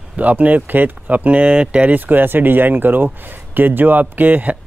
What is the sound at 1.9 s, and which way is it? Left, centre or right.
Speech, right.